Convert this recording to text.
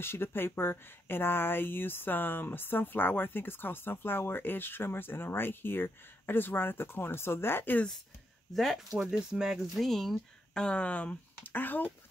Sheet of paper, and I used some sunflower, I think it's called sunflower edge trimmers, and right here I just rounded the corner. So that is that for this magazine. I hope